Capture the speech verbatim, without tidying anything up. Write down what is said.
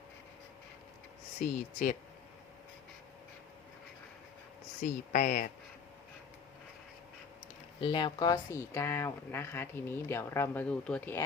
สี่เจ็ด สี่แปด แล้วก็ สี่เก้า นะคะ ทีนี้เดี๋ยวเรามาดูตัวที่แอ